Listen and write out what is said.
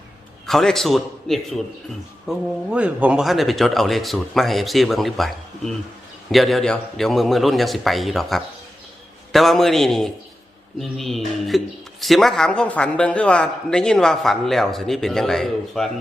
เขาเลขสูตร เลขสูตร โอ้ย ผมบ่ทันได้ไปจดเอาเลขสูตรมาให้เอฟซีเบิ่งดิบาด เดี๋ยวมื้อรุ่นยังสิไปอยู่ดอกครับ แต่ว่ามื้อนี้นี่ นี่ คือสิมาถามความฝันเบิ่ง คือว่าได้ยินว่าฝันแล้วสินี่เป็นจังได เออ ฝัน